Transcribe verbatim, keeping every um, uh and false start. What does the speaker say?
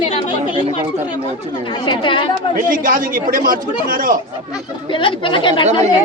పెళ్లికి కాదు, ఇంక ఇప్పుడే మార్చుకుంటున్నారు. పిల్లకి పిల్లకే.